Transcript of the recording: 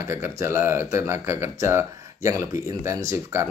Tenaga kerja yang lebih intensif.